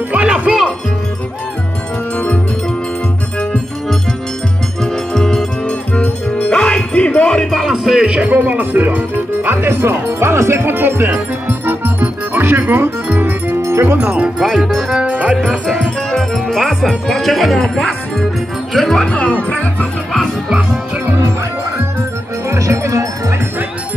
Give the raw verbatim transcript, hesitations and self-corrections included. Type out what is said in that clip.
Olha a foto! Vai-te embora e balancei. Chegou o balanceio, ó. Atenção, balancei quanto tempo? Ó, chegou. Chegou não, vai. Vai, passa. Passa, passa. Chegou não, passa. Chegou não. Passa, passa, passa. Chegou não, vai embora. Vai embora, chegou não. Vai, vai.